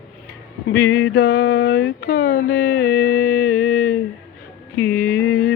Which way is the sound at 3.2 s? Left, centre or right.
Left.